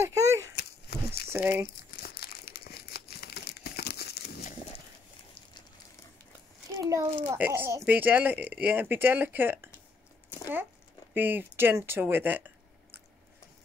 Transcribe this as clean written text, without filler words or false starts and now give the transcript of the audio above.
Okay. Let's see. You know what it is. Be delicate. Yeah, be delicate. Huh? Be gentle with it.